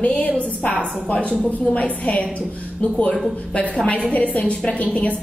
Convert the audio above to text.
Menos espaço, um corte um pouquinho mais reto no corpo, vai ficar mais interessante para quem tem as